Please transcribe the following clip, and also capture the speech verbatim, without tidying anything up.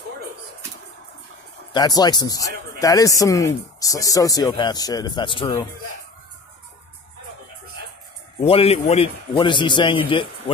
That's like some, that is some sociopath shit if that's true. What did it, what did, what is he saying you did? What